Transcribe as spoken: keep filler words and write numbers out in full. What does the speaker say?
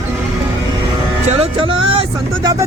चलो चलो संतोष दादा.